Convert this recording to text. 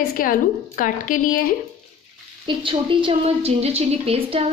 इसके आलू काट के लिए हैं। एक छोटी चम्मच ginger chilli paste डाल।